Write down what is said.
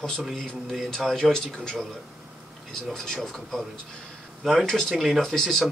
Possibly even the entire joystick controller is an off-the-shelf component. Now, interestingly enough, this is